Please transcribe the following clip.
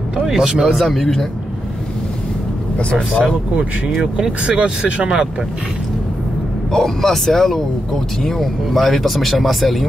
Então é isso, Nossos melhores amigos, né? O pessoal Marcelo Coutinho. Como que você gosta de ser chamado, pai? Ô, Marcelo Coutinho, mas a gente passou me chamar Marcelinho.